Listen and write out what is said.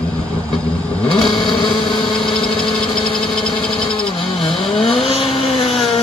(no speech)